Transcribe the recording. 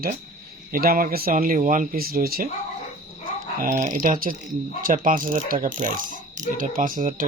এটা আমার কাছে only one piece রয়েছে। এটা হচ্ছে 5000 টাকা প্রাইস। এটা 5000 টাকা।